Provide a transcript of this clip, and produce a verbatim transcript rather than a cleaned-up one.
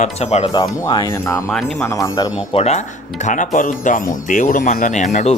పరచబడదాము. ఆయన నామాన్ని మనం అందరము కూడా ఘనపరుద్దాము. దేవుడు మనల్ని ఎన్నడూ.